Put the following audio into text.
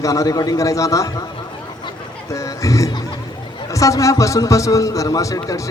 गाणं रेकॉर्डिंग करायचं आता. तर असाच मी फसून फसून धर्माशेटकडशी.